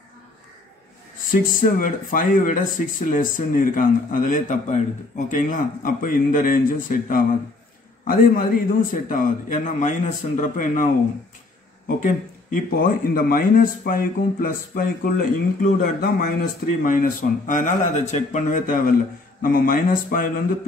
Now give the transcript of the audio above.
சிக்ஸை விட, ஃபைவ் விட சிக்ஸ் லெஸ்ன்னு இருக்காங்க. அதிலே தப்பாயிடுது. ஓகேங்களா? அப்போ இந்த ரேஞ்சும் செட் ஆகாது. அதே மாதிரி இதுவும் செட் ஆகாது. ஏன்னா மைனஸ்ன்றப்ப என்ன ஆகும்? ஓகே, இப்போ இந்த மைனஸ் ஃபைவ்க்கும் ப்ளஸ் ஃபைவ்க்குள்ள இன்க்ளூடட் தான் -3 -1. அதனால் அதை செக் பண்ணவே தேவையில்லை. நம்ம மைனஸ் ஃபைவ்லேருந்து.